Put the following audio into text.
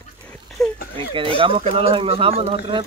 En que digamos que no los enojamos, nosotros.